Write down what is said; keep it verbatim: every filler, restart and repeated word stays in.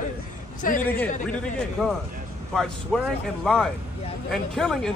Read it again. Read it again. Con. By swearing and lying and killing and.